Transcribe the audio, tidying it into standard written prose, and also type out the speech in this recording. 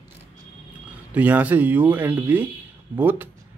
तो यहाँ से u and v both।